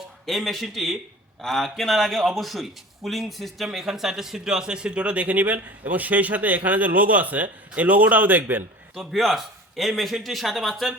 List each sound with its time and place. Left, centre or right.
0.3 s a man's voice: centre; by 8.6 s right
9.0 s a man's voice: centre